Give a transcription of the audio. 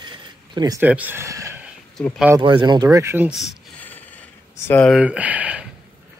Plenty of steps, little pathways in all directions. So.